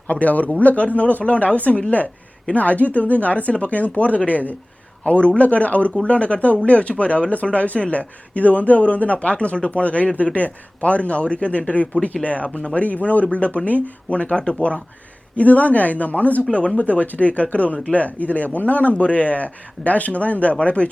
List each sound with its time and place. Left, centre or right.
0.1 s speech: left
15.4 s speech: left